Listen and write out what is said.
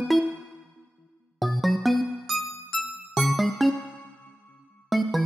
(no speech)